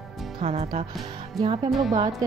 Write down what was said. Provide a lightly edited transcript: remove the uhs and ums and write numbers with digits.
खाना था। यहाँ पे हम लोग बात।